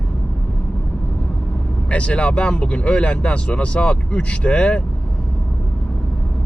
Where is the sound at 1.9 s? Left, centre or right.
Left.